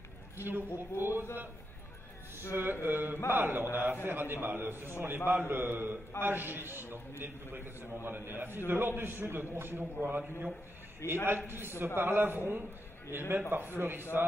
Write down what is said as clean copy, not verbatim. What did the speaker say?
Qui nous propose ce mâle. On a affaire à des mâles. Ce sont les mâles âgés, donc nés le plus précocement dans l'année. Un fils de Lord du Sud, conçu donc pour Haras d'Union, et Altis par Lavron, et même par Fleurissa.